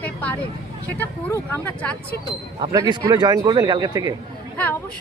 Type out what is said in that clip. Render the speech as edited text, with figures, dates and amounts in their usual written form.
পারে সেটা করুক, আমরা চাচ্ছি তো। আপনার কি স্কুলে জয়েন করবেন কালকে থেকে? হ্যাঁ, অবশ্যই।